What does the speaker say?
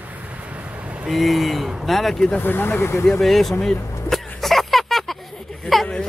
Y nada, aquí está Fernanda que quería ver eso, mira. Que quería ver.